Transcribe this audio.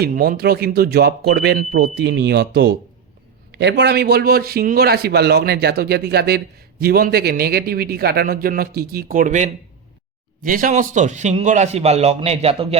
মন্ত্র কিন্তু জপ করবেন প্রতিনিয়ত। এরপর আমি বলবো সিংহ রাশি বা লগ্নের জাতক জাতিকাদের জীবন থেকে নেগেটিভিটি কাটানোর জন্য কি কি করবেন। যে সমস্ত সিংহ রাশি বা লগ্নের জাতক।